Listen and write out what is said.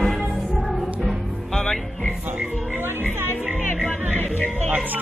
How many?